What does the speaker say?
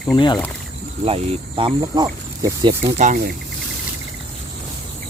ตรงนี้เหรอ ไหลตามแล้วก็เสียบๆกลางๆเลย